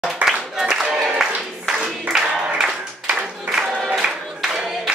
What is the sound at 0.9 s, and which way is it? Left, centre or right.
Music, centre.